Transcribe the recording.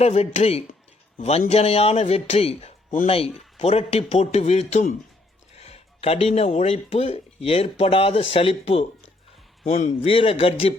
வெற்றி, வஞ்சனையான வெற்றி உன்னை புரட்டி போட்டு வீழ்த்தும். கடின உழைப்பு ஏற்படாத சலிப்பு உன் வீர.